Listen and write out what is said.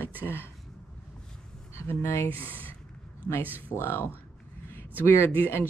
Like to have a nice, nice flow. It's weird, these, and